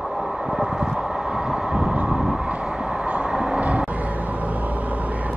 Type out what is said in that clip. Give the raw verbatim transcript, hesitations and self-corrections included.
(no speech)